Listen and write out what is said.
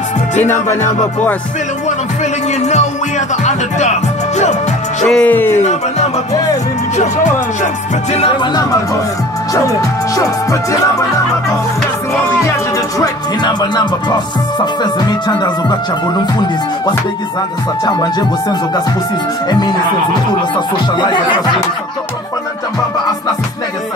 Inumber number boss. Feeling what I'm feeling, you know we are the underdogs. Jump, jump, Hey. Number, number boss. Jump, jump, number, number boss. Jump, jump, number, number boss. Dancing on the edge of the track. Number, number boss. Safeza imithandazo kwajabula umfundisi, wasibeka izandla sathamba njengosenzo kaSibusiso. Emini senza umculo, sasocialize, sazulisa. Mfana ntambamba asinaso isineke.